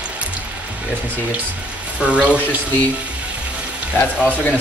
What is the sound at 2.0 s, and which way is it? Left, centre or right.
Speech, centre.